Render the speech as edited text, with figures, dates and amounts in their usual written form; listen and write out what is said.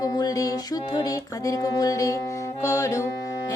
কোমল রে, শুদ্ধ রে, খাদের কোমল রে করো।